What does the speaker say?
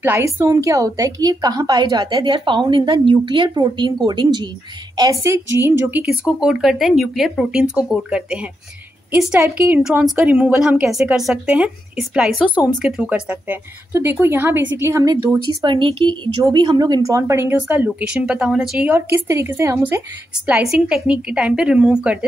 स्प्लाइसोम क्या होता है कि ये कहाँ पाए जाता है, they are found in the nuclear protein coding gene. ऐसे जीन जो कि किसको कोड करते हैं, न्यूक्लियर प्रोटीन्स को कोड करते हैं। इस टाइप के इंट्रॉन्स का रिमूवल हम कैसे कर सकते हैं, स्प्लाइसोसोम्स के थ्रू कर सकते हैं। तो देखो यहाँ बेसिकली हमने दो चीज़ पढ़नी है कि जो भी हम लोग इंट्रॉन पढ़ेंगे उसका लोकेशन पता होना चाहिए और किस तरीके से हम उसे स्प्लाइसिंग टेक्निक के टाइम पे रिमूव करते हैं।